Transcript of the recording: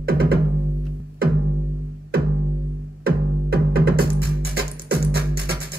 (no speech)